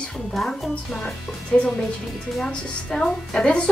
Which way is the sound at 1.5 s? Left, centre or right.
Centre.